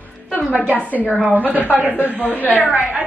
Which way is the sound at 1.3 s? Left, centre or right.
Right.